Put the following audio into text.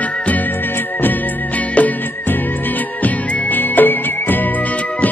(no speech)